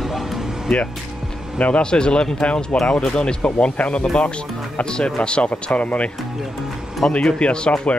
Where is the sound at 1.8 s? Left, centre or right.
Left.